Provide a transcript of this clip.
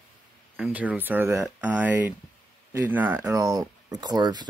I'm terribly sorry that I did not at all record for